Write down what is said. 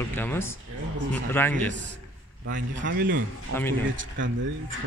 Коробка miz rangi. Rangi xameleon. Xameleon. Oftobga chiqqanda uch.